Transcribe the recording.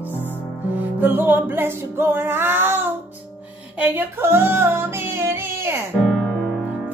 The Lord bless you going out and you're coming in.